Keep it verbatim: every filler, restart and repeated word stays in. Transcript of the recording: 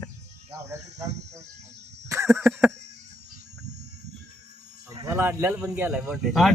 मला आणल्याला पण गेलाय.